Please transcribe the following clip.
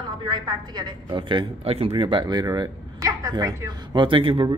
I'll be right back to get it. Okay, I can bring it back later, right? Yeah, that's fine too. Well, thank you.